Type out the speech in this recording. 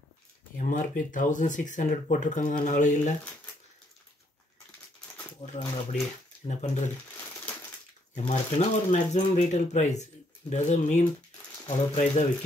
MRP 1600 போட்டிருக்காங்க. நாலு இல்லை போடுறாங்க அப்படியே, என்ன பண்ணுறது? எம்ஆர்பினா ஒரு maximum retail price, doesn't mean அவ்வளோ ப்ரைஸ் தான் விற்கும்.